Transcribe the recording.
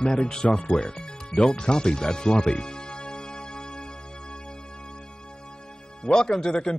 Managed software. Don't copy that floppy. Welcome to the